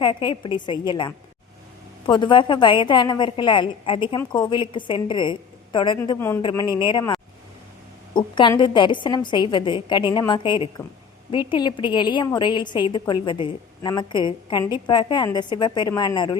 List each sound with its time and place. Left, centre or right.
0.0 s a woman's voice: centre